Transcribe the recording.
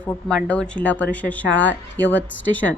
फूट मांडव, जिल्हा परिषद शाळा यवत स्टेशन.